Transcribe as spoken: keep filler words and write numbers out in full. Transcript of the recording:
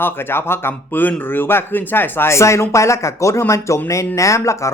เฮาก็จะเอาผักกำปืนหรือว่าขึ้นช่ายใส่ใส่ลงไปแล้วก็กดให้มันจมในน้ำแล้วก็